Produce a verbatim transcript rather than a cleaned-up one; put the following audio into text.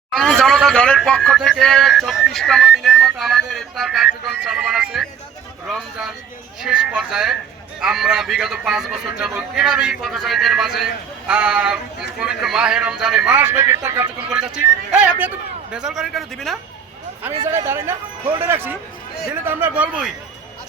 জনতা দলের পক্ষ থেকে চব্বিশতম দিনের মতো আমাদের ইফতার কার্যক্রম চলমান আছে। রমজান শেষ পর্যায়ে আমরা বিগত পাঁচ বছর যাবৎ এভাবেই পথচারীদের মাঝে আহ, পবিত্র মাহে রমজানে মাসব্যাপী ইফতার কার্যক্রম করে যাচ্ছি। এই আপনি এত ভেজাল করেন কেন? দিবি না? আমি এই জায়গায় দাঁড়াই না, হোল্ডে রাখছি, দিলে তো আমরা বলবোই।